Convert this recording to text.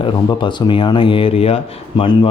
ரொம்ப பசுமையான ஏரியா, மண்.